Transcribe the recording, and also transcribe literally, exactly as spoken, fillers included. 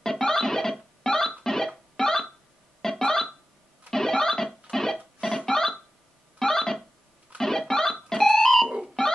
Whoa.